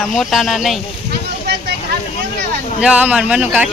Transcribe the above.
મોટાના નહીં. જો અમાર મનુ કાકી.